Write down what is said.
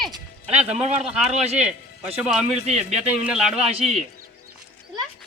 અરે જમણવાર તો સારો હશે, પશુબા અમીર છે, બે ત્રણ મહિના લાડવા હશે.